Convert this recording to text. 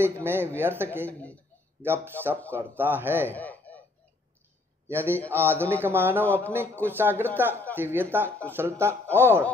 में व्यर्थ के गपशप करता है। यदि आधुनिक मानव अपनी कुशाग्रता, तीव्रता, कुशलता और